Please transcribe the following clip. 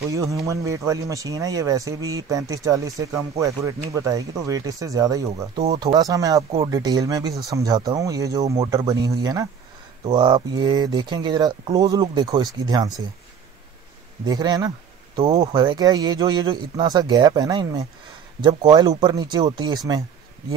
तो ये human wait वाली मशीन है, ये वैसे भी 35-40 से कम को एक्यूरेट नहीं बताएगी, तो वेट इससे ज़्यादा ही होगा। तो थोड़ा सा मैं आपको डिटेल में भी समझाता हूँ। ये जो मोटर बनी हुई है ना, तो आप ये देखेंगे, ज़रा क्लोज लुक देखो इसकी ध्यान से, देख रहे हैं ना। तो है क्या, ये जो इतना सा गैप है ना इनमें, जब कॉयल ऊपर नीचे होती है इसमें, ये।